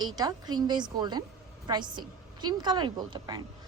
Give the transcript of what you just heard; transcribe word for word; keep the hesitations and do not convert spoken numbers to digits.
এইটা cream base golden, price same, cream কালারই বলতে পারেন।